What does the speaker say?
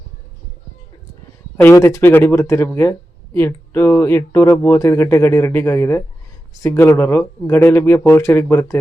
50 HP ಗಾಡಿ ಬರುತ್ತೆ ನಿಮಗೆ. 835 ಗಂಟೆ ಗಾಡಿ ರನ್ನಿಂಗ್ ಆಗಿದೆ. ಸಿಂಗಲ್ ಓನರು ಗಾಡಿಯಲ್ಲಿ ನಿಮಗೆ ಪವರ್ ಸ್ಟೇರಿಂಗ್ ಬರುತ್ತೆ.